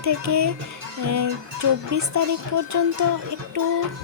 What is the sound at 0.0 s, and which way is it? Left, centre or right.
Speech, right.